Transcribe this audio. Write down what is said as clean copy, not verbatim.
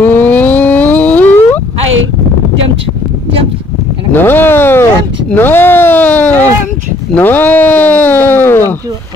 I jump jump. No no no.